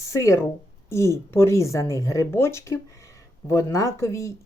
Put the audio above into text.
Сиру і порізаних грибочків в однаковій.